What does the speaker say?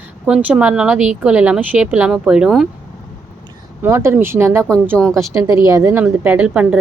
கொஞ்சம் மாறினாலும் அது ஈக்குவல் இல்லாமல் ஷேப் இல்லாமல் போயிடும். மோட்டர் மிஷினாக இருந்தால் கொஞ்சம் கஷ்டம் தெரியாது. நம்மளுது பெடல் பண்ணுறது.